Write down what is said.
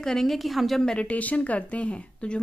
करेंगे कि हम जब मेडिटेशन करते हैं तो जो